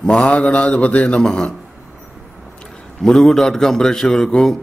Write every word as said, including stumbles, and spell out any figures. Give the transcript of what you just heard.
మహాగణాధిపతే నమః. Mulugu dot com ప్రేక్షకులకు.